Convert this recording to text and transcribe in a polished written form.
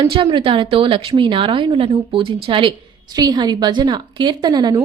పంచామృతాలతో లక్ష్మీనారాయణులను పూజించాలి. శ్రీహరి భజన కీర్తనలను